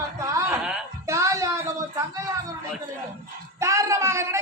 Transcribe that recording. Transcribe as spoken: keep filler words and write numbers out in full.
தாயாகவோ தங்கையாகவோ நினைக்க வேண்டும். தாரணமாக.